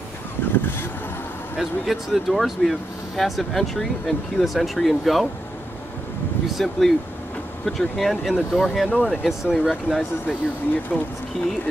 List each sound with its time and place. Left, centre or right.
0.5 s speech: left
1.6 s speech: centre
6.5 s speech: centre
8.8 s speech: centre
10.2 s speech: left